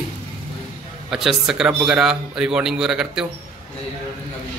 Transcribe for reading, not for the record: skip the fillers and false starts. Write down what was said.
अच्छा, स्क्रब वगैरह रिबॉन्डिंग वगैरह करते हो? नहीं।